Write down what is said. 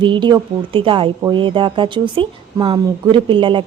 Video పూర్తిగా అయిపోయేదాకా చూసి మా ముగ్గురు పిల్లలకి.